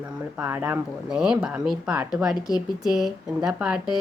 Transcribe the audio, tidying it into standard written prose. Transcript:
നമ്മൾ പാടാൻ പോന്നേ. ബാമി പാട്ട് പാടി കേൾപ്പിച്ചേ. എന്താ പാട്ട്?